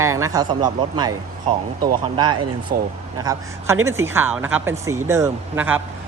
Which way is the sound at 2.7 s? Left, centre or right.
Right.